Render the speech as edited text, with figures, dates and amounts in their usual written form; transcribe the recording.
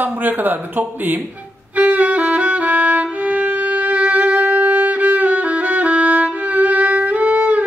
Buraya kadar bir toplayayım.